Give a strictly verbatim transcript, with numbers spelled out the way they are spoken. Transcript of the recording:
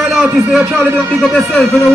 Artist there, Charlie Black, big up yourself, you know.